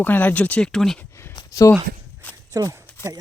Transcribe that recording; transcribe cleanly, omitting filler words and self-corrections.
ওখানে লাইট জ্বলছে একটুখানি। সো চলো।